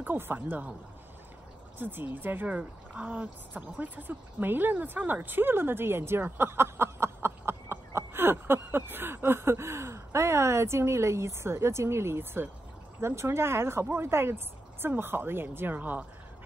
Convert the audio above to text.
够烦的哈。自己在这儿啊，怎么会它就没了呢？上哪儿去了呢？这眼镜。哎呀，经历了一次，又经历了一次。咱们穷人家孩子好不容易戴个这么好的眼镜哈。